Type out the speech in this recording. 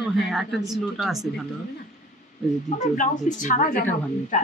হ্যাঁ, একটা দিছিল, ওটা আছে ভালো। ওই যে দ্বিতীয় এটা ভালো।